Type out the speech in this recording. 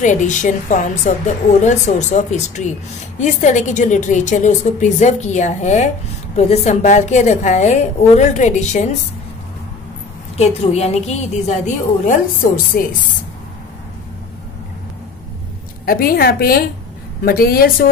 Tradition forms of the oral source of history. इस तरह की जो लिटरेचर है उसको प्रिजर्व किया है, तो संभाल के रखा है ओरल ट्रेडिशंस के थ्रू, यानी कि these are the oral sources. अभी यहाँ पे मटेरियल।